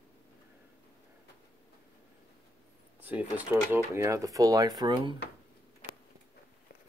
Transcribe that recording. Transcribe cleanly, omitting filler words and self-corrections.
See if this door's open. Yeah, the full life room.